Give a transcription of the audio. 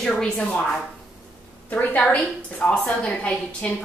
Your reason why. 330 is also going to pay you 10%